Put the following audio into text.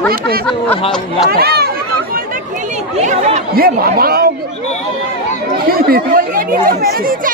বাবা।